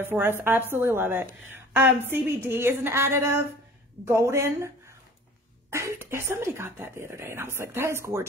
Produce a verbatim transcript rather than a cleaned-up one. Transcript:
For us. Absolutely love it. Um, C B D is an additive. Golden. Somebody got that the other day, and I was like, that is gorgeous.